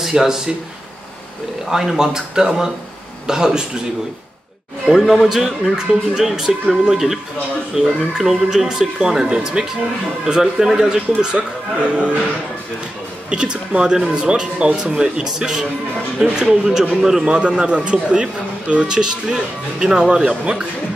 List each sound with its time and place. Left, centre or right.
0.0 s speech: centre
1.7 s speech: centre
4.9 s speech: centre
11.9 s speech: right
13.3 s speech: right
17.2 s speech: right